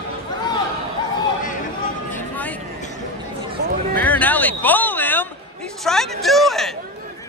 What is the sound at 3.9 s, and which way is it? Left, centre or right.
Speech, centre.